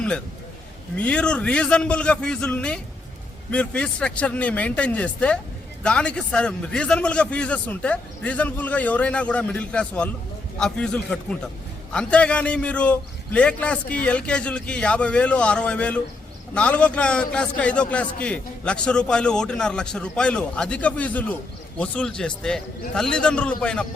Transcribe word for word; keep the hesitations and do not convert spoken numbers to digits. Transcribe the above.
లేదు. మీరు రీజనబుల్గా ఫీజుల్ని, మీరు ఫీజ్ స్ట్రక్చర్ని మెయింటైన్ చేస్తే, దానికి సరే రీజనబుల్గా ఫీజెస్ ఉంటే రీజనబుల్గా ఎవరైనా కూడా మిడిల్ క్లాస్ వాళ్ళు ఆ ఫీజులు కట్టుకుంటారు. అంతేగాని మీరు ప్లే క్లాస్కి, ఎల్కేజీలకి యాభై వేలు, అరవై వేలు, నాలుగో క్లా క్లాస్కి, ఐదో క్లాస్కి లక్ష రూపాయలు, ఒకటిన్నర లక్ష రూపాయలు అధిక ఫీజులు వసూలు చేస్తే తల్లిదండ్రుల పైన.